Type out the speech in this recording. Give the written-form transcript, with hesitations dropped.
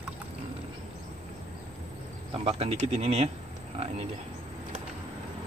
Tambahkan dikit ini nih ya. Nah, ini dia.